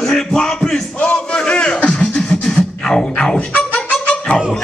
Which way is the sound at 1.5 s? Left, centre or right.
Left.